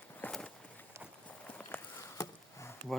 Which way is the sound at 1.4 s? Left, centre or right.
Left.